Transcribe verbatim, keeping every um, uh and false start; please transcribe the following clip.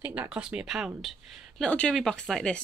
think that cost me a pound. Little jewellery boxes like this.